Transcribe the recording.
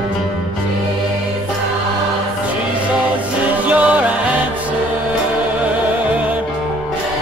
Jesus is your answer.